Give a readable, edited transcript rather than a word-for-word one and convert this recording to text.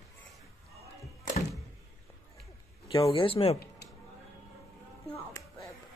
क्या हो गया इसमें अब?